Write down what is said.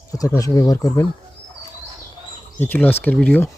ছত্রাকনাশক ব্যবহার করবেন। এই ছিল আজকের ভিডিও।